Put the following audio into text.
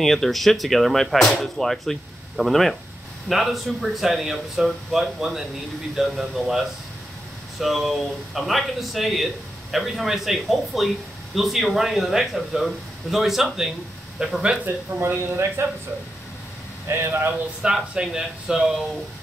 Get their shit together, my packages will actually come in the mail. Not a super exciting episode, but one that needed to be done nonetheless. So I'm not going to say it. Every time I say hopefully you'll see it running in the next episode, there's always something that prevents it from running in the next episode. And I will stop saying that. So